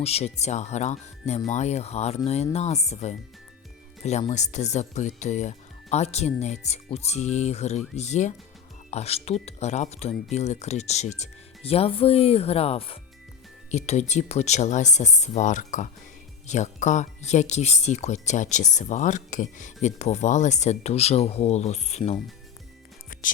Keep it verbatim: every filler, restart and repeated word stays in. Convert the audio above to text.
Що ця гра не має гарної назви. Плямистий запитує, а кінець у цієї гри є? Аж тут раптом білий кричить: "Я виграв!" І тоді почалася сварка, яка, як і всі котячі сварки, відбувалася дуже голосно.